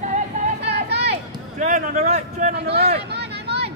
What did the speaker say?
Trent on the right, Trent on the right. I'm on.